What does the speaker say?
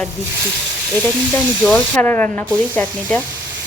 দিচ্ছি। এটা কিন্তু আমি জল ছাড়া রান্না করি চাটনিটা।